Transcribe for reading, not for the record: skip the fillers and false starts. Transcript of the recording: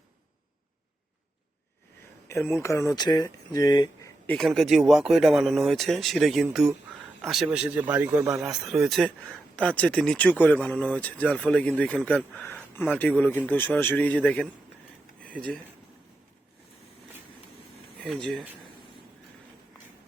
এর মূল কারণ হচ্ছে যে এখানকার যে ওয়াকওয়েটা বানানো হয়েছে সেটা কিন্তু আশেপাশে যে বাড়িঘর বা রাস্তা রয়েছে তার চাইতে নিচু করে বানানো হয়েছে, যার ফলে কিন্তু এখানকার মাটিগুলো কিন্তু সরাসরি এই যে দেখেন, এই যে।